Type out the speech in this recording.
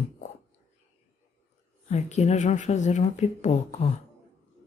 Aqui nós vamos fazer uma pipoca, ó.